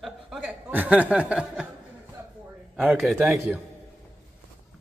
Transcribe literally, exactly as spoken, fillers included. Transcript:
Okay. Hold on. I'll find out who can accept for you. Okay, thank you.